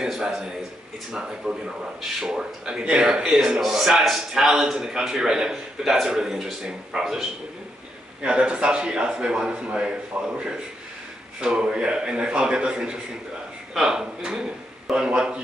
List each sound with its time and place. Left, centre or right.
0.1 s a sound: centre
1.1 s a man's voice: centre
2.8 s a man's voice: right
3.2 s a man's voice: centre
8.2 s a man's voice: right
11.6 s a man's voice: right